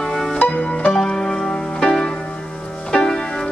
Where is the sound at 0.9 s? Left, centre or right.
Centre.